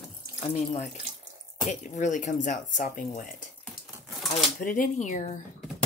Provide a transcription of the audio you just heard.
I mean, like, it really comes out sopping wet. I would put it in here.